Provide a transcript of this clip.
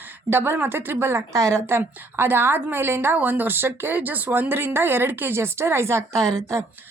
Double ಮತ್ತು triple ಆಗ್ತಾ ಇರುತ್ತೆ. ಅದಾದಮೇಲಿಂದ ಒಂದು ವರ್ಷಕ್ಕೆ ಜಸ್ಟ್ 1ರಿಂದ 2 ಕೆಜಿ ಅಷ್ಟೇ ರೈಸ್ ಆಗ್ತಾ ಇರುತ್ತೆ.